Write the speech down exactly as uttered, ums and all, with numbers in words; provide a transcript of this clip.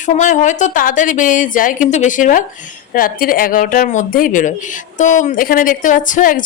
সময় হয়তো তাড়াতাড়ি বেরিয়ে যায়, কিন্তু বেশিরভাগ রাত্রির এগারোটার মধ্যেই বেরোয়। তো এখানে দেখতে পাচ্ছ এক।